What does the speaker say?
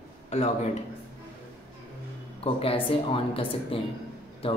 Locket को कैसे on कर सकते हैं। तो।